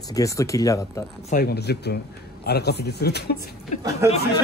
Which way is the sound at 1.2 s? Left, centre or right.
Left.